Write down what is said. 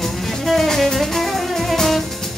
(no speech)